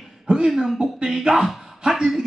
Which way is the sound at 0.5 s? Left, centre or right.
Centre.